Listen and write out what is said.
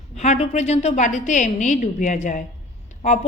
হাঁটু পর্যন্ত বালিতে এমনিই ডুবিয়া যায়। অপর।